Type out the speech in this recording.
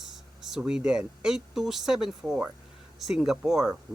Sweden 8274, Singapore.